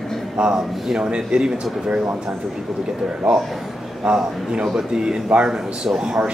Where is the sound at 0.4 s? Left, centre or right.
Centre.